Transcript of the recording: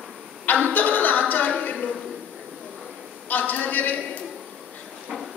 ಅಂತವನನ್ನು ಆಚಾರ್ಯ ಎನ್ನುವುದು. ಆಚಾರ್ಯರೇ.